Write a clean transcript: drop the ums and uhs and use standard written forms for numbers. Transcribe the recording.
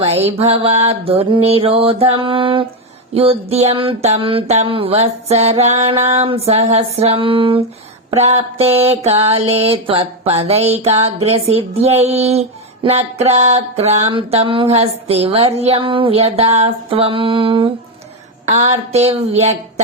వైభవా దుర్నిరోధం యుద్ధ్యం తం తం వత్సరాణాం సహస్రం ప్రాప్తే కాలే త్వత్పదైకాగ్రసిద్ధ్యై నక్రాక్రాంతం హస్తివర్యం వ్యదాస్త్వం. ఆర్తివ్యక్త.